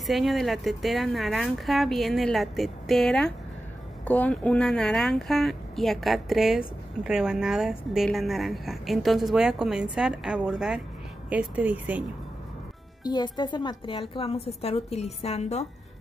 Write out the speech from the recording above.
Diseño de la tetera naranja, viene la tetera con una naranja y acá tres rebanadas de la naranja. Entonces voy a comenzar a bordar este diseño. Y este es el material que vamos a estar utilizando.